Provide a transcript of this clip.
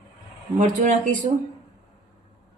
મરચું નાખીશું.